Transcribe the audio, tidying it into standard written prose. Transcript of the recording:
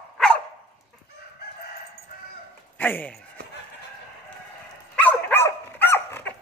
Hei.